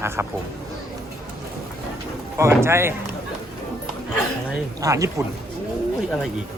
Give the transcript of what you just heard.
นะครับผม พ่อกันใช้ อะไร อาหารญี่ปุ่น โอ้ยอะไรอีก